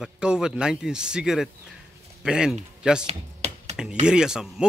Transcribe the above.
The COVID-19 cigarette ban. Yes. En hierdie is 'n.